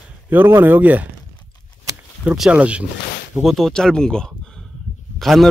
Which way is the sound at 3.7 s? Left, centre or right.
Centre.